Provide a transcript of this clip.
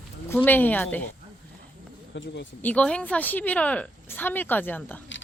구매해야 돼. 가져가서. 이거 행사 11월 3일까지 한다.